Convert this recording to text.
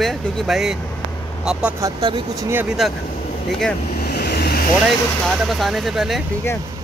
क्योंकि भाई आपका खाता भी कुछ नहीं अभी तक, ठीक है, थोड़ा ही कुछ खाया था बस आने से पहले, ठीक है।